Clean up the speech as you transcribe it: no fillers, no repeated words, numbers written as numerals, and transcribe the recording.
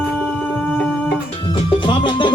స్వాములందరూ.